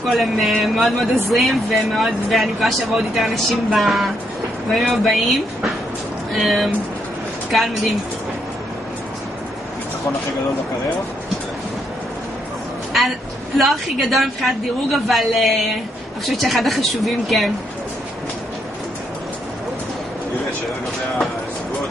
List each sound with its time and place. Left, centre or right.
0.0 s speech: centre
13.6 s speech: centre